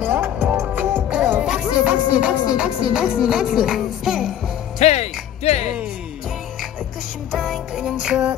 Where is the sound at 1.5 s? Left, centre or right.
Right; by 4.3 s centre.